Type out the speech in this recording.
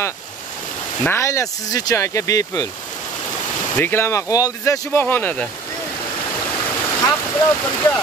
Mayli, siz uchun aka bepul. Reklama qilib oldingiz shu bahonada. Haq bilan birga.